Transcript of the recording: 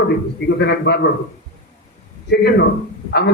এই কথাটা আমি বারবার বলছি। সেই জন্য।